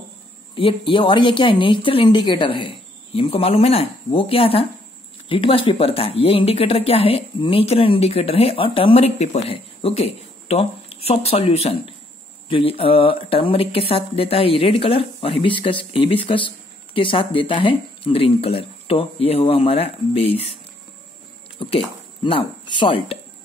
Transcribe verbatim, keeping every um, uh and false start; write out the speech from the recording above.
ये ये और ये क्या है, नेचुरल इंडिकेटर है, ये हमको मालूम है ना। वो क्या था, लिटमस पेपर था। ये इंडिकेटर क्या है, नेचुरल इंडिकेटर है और टर्मरिक पेपर है। ओके, तो सोप सॉल्यूशन जो ये टर्मरिक के साथ देता है ये रेड कलर और हिबिस्कस हिबिस्कस के साथ देता है ग्रीन कलर। तो ये हुआ हमारा base. Okay, now salt.